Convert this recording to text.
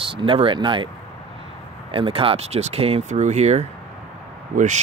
Never at night. And the cops just came through here with